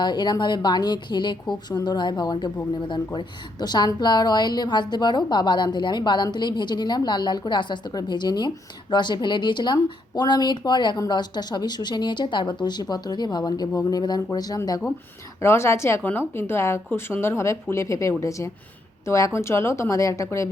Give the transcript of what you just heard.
এরমভাবে বানিয়ে খেলে খুব সুন্দর হয় ভগবানকে ভোগ নিবেদন করে। তো সানফ্লাওয়ার অয়েলে ভাজতে পারো বা বাদাম তেলে। আমি বাদাম তেলেই ভেজে নিলাম, লাল লাল করে আস্তে আস্তে করে ভেজে নিয়ে রসে ফেলে দিয়েছিলাম। 15 মিনিট পর এরকম রসটা সবই শুষে নিয়েছে। তারপর তুলসীপত্র দিয়ে ভগবানকে ভোগ নিবেদন করেছিলাম। দেখো রস আছে এখনও, কিন্তু খুব সুন্দরভাবে ফুলে ফেপে উঠেছে। তো এখন চলো তোমাদের একটা করে।